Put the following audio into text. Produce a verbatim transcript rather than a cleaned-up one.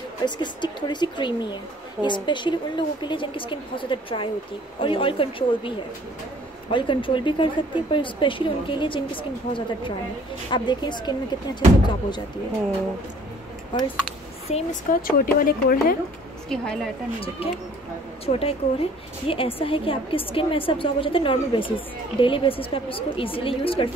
और इसकी स्टिक थोड़ी सी क्रीमी है, ये स्पेशली उन लोगों के लिए जिनकी स्किन बहुत ज़्यादा ड्राई होती है। और ये ऑयल कंट्रोल भी है, ऑयल कंट्रोल भी कर सकती है, पर स्पेशली उनके लिए जिनकी स्किन बहुत ज़्यादा ड्राई है। आप देखें स्किन में कितने अच्छे से अब्जॉर्ब हो जाती है। और सेम इसका छोटे वाले कोर है, इसकी हाईलाइटर नहीं, ठीक है, छोटा एक और है। ये ऐसा है कि आपकी स्किन में ऐसा अब्जॉर्ब हो जाता है normal basis, daily basis पे आप इसको इजीली यूज़ कर।